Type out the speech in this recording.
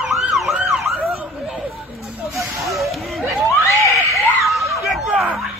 Get back!